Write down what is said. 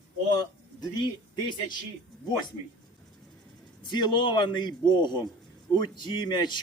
О 2008. Цілований Богом у тім'ячко.